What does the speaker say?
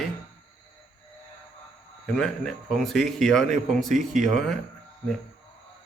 เห็นไหมเนี่ยผงสีเขียวนี่ผงสีเขียวฮะเนี่ย